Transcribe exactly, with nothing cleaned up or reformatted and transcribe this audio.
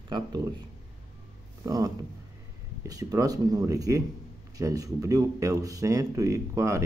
quatorze. Pronto. Esse próximo número aqui, já descobriu, é o cento e quarenta.